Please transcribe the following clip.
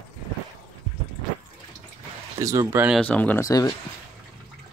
This is brand new, so I'm gonna save it.